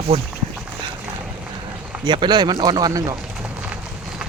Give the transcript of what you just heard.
พุ่น เหยียบไปเลยมันอ่อนๆนึงดอก